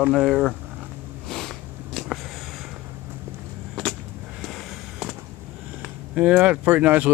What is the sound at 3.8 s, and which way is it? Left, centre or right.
Vehicle, centre.